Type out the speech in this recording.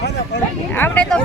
આપણે તો.